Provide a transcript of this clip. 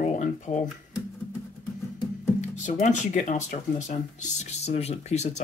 Roll and pull. So once you get, and I'll start from this end, so there's a piece that's